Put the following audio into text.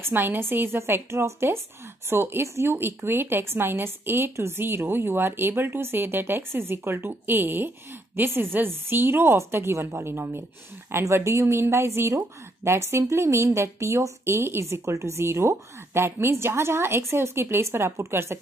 X minus a is a factor of this. So if you equate x minus a to 0, you are able to say that x is equal to a. This is a 0 of the given polynomial. And what do you mean by 0? That simply mean that p of a is equal to 0. That means जहाँ जहाँ x है उसके place पर आप put कर सकते।